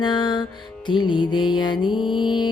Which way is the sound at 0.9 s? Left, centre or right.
Left.